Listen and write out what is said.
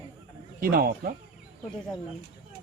কি নাম আপনার? খোদেজা বিবি।